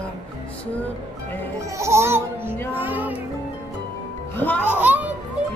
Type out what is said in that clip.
Seekor nyamuk.